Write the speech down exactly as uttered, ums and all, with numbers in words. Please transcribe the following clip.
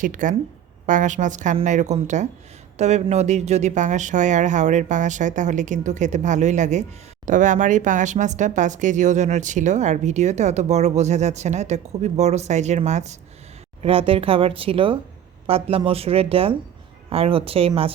ছিটকান, পাঙাশ মাছ খান না এরকমটা। তবে নদীর যদি পাঙাশ হয় আর হাওরের পাঙাশ হয় তাহলে কিন্তু খেতে ভালোই লাগে। তবে আমার এই পাঙাশ মাছটা পাঁচ কেজি ওজনের ছিল, আর ভিডিওতে অত বড় বোঝা যাচ্ছে না, এটা খুবই বড় সাইজের মাছ। রাতের খাবার ছিল পাতলা মসুরের ডাল আর হচ্ছে এই মাছ।